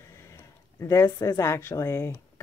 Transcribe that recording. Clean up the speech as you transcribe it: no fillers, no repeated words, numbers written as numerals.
This is actually